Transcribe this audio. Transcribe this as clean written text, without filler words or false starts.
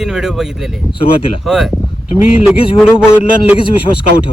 तीन व्हिडिओ बघितलेले. सुरुवातीला? होय. तुम्ही लगेच व्हिडिओ बघितला आणि लगेच विश्वास का?